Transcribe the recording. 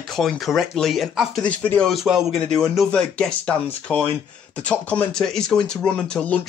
Coin correctly. And after this video as well, we're going to do another Guess Dan's coin. The top commenter is going to run until lunch.